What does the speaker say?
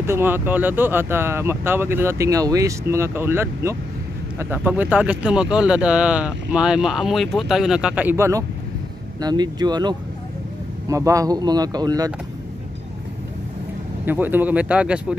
Ito mga kaunlad at matawag ito nating waste mga kaunlad, no? At pag may tagas ito mga kaunlad, maamoy po tayo na kakaiba, no? Na medyo ano, mabaho mga kaunlad. Yan po ito mga may tagas po.